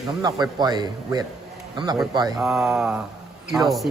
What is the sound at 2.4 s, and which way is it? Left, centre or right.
Speech, centre.